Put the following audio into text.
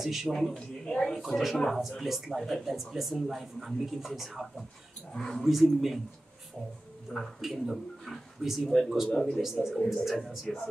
A conjunction that has blessed life, that is blessing life and making things happen, and raising men for the kingdom, raising gospel ministers and entertainers.